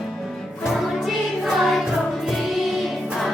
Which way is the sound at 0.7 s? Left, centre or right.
Centre.